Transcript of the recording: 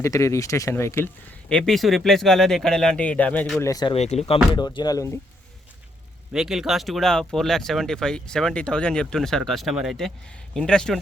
Three registration vehicle. ఏ పీసు replace కాలేదు, ఎక్కడ ఎలాంటి డ్యామేజ్ కూడా లేదు sir. Vehicle complete original ఉంది. వెహికల్ కాస్ట్ కూడా 4,75,70,000 చెప్తుంది సార్ కస్టమర్ అయితే. ఇంట్రెస్ట్ ఉంటే.